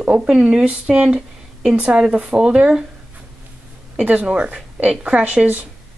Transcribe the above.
Open Newsstand inside of the folder, it doesn't work. It crashes.